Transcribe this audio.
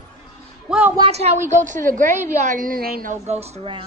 Well, watch how we go to the graveyard and there ain't no ghost around.